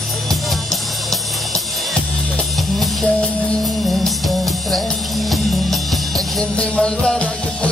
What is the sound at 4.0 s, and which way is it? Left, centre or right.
Music, centre.